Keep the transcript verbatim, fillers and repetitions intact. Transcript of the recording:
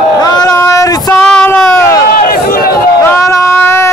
नाराए रिसालत, नाराए।